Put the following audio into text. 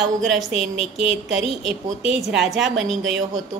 ઉગ્રસેનને કેદ કરી એ પોતે જ રાજા બની ગયો હતો.